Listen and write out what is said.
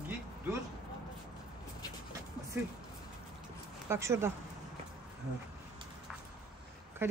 Git dur. Asil. Bak şurada.